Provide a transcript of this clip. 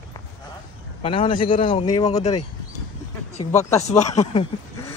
Panahon na siguro nga magniwang ko diri. Sigbaktas ba?